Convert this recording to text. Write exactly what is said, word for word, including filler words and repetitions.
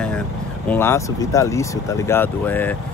Um laço vitalício, tá ligado? É.